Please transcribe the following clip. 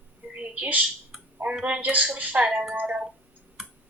Widzisz? On będzie surferem orał.